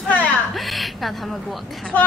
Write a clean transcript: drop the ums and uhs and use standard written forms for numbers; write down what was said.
让他们给我看。